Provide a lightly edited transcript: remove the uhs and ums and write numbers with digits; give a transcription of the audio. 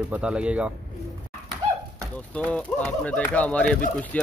पता लगेगा। दोस्तों आपने देखा हमारी अभी कुश्तियाँ।